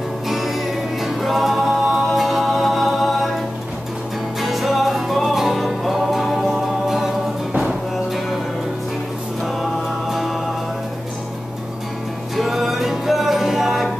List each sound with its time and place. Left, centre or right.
1.0 s music: centre
4.4 s music: centre
9.4 s music: centre
12.4 s music: centre